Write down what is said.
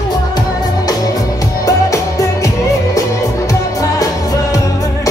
But the king is not my son.